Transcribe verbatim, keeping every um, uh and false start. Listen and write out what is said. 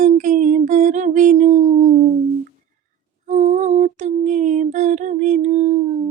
ಗಂಗೆ ಬರುವೆನು, ಓ Tunge ಬರುವೆನು.